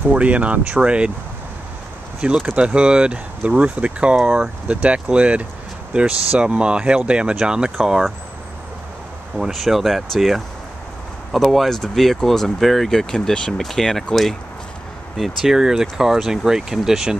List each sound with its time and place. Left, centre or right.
0.1 s speech: centre
2.1 s speech: centre
9.4 s speech: centre
15.1 s speech: centre